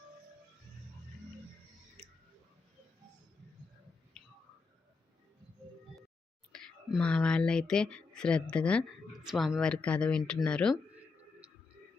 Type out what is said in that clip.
మా వాళ్ళైతే శ్రద్ధగా స్వామివారి కథ వింటున్నారు.